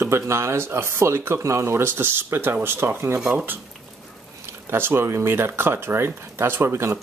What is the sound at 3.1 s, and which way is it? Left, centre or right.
Speech, centre.